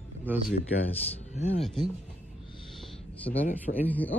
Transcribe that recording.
Those good guys. And I think that's about it for anything.